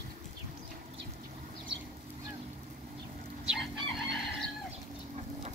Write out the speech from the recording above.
(no speech)